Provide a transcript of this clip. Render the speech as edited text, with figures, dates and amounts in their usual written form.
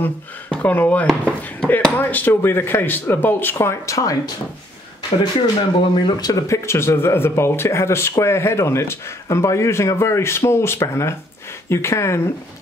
gone away. It might still be the case that the bolt's quite tight, but if you remember when we looked at the pictures of the bolt, it had a square head on it, and by using a very small spanner you can